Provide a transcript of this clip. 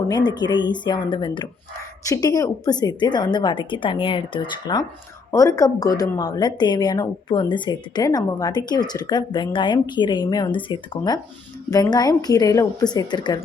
உடனே இந்த கீரை ஈஸியாக வந்து வெந்துடும். சிட்டிகை உப்பு சேர்த்து இதை வந்து வதக்கி தனியாக எடுத்து வச்சுக்கலாம். ஒரு கப் கோதுமை மாவில் தேவையான உப்பு வந்து சேர்த்துட்டு நம்ம வதக்கி வச்சுருக்க வெங்காயம் கீரையுமே வந்து சேர்த்துக்கோங்க. வெங்காயம் கீரையில் உப்பு சேர்த்துருக்கிறது.